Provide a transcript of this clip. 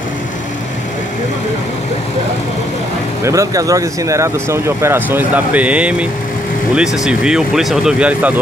Lembrando que as drogas incineradas são de operações da PM, Polícia Civil, Polícia Rodoviária Estadual.